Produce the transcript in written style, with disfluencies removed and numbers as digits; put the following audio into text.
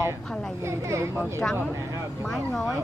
hay là gì thì được màu trắng, mái ngói.